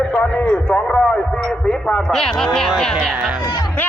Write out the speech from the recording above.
ตอนนี้ 240 ผ่านไป แพ้ครับ แพ้ แพ้ แพ้ แพ้